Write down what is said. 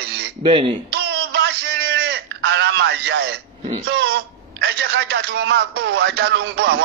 Lé. Bẹ́ẹ̀ni. Tó o bá ṣe rere, ara máa yá ẹ. So ẹ jẹ́ kájá tí wọ́n máa gbó, ajá ló ń gbó àwọn.